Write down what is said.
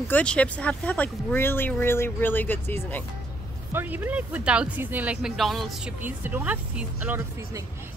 Good chips have to have like really, really, really good seasoning. Or even like without seasoning, like McDonald's chippies, they don't have a lot of seasoning.